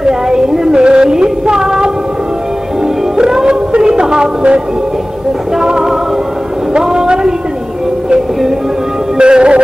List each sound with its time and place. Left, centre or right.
0.0 s a sound: centre
0.8 s music: centre
3.2 s music: centre
5.6 s music: centre
6.8 s a sound: centre
9.2 s music: right